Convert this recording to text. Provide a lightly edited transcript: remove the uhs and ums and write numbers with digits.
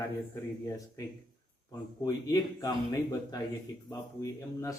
કાર્ય કરી રહ્યા છે કંઈક, પણ કોઈ એક કામ નહીં બતાવીએ કે બાપુએ એમના.